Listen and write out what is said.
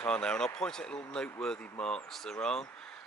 Car now, and I'll point out little noteworthy marks there are.